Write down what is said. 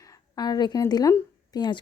আর এখানে দিলাম পেঁয়াজ।